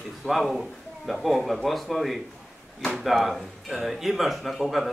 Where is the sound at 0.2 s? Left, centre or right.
Centre.